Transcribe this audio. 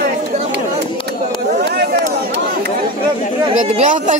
व्यस्त।